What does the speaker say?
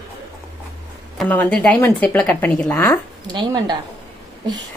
நம்ம வந்து டைமண்ட் ஷேப்பில் கட் பண்ணிக்கலாம். டைமண்டா?